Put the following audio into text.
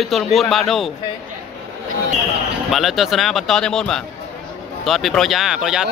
ទល់4 បាដូបាទលើទស្សនាបន្តទេមុនបាទទាត់ពីប្រូយ៉ាប្រូយ៉ា។